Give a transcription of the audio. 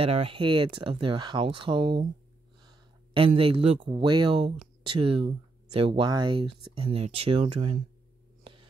That are heads of their household, and they look well to their wives and their children.